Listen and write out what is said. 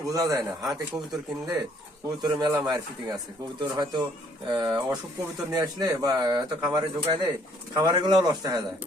বোঝা যায় না, হাটে কবুতর কিনলে কবুতরের মেলা মায়ের ফিটিং আছে। কবুতর হয়তো অসুখ কবুতর নিয়ে আসলে বা হয়তো খামারে ঢোকাইলে খামারে গুলাও নষ্ট হয়ে যায়।